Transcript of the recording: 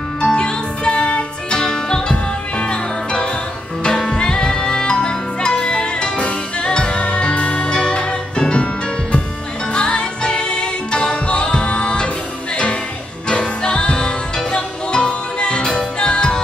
You set your glory above the heavens and the earth. When I think of all you made, the sun, the moon, and the stars.